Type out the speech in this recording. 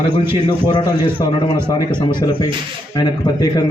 మన గురించి ఎన్నో పోరాటాలు చేస్తూ ఉన్నాడు. మన స్థానిక సమస్యలపై ఆయనకు ప్రత్యేకంగా.